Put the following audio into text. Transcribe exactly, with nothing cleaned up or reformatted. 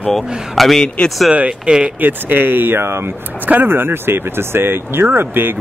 I mean, it's a, it's a, um, it's kind of an understatement to say you're a big